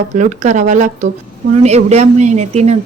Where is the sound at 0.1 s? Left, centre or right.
Right.